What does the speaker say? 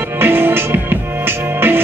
(no speech)